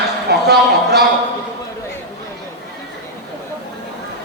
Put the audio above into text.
ออกกล้องออกกล้อง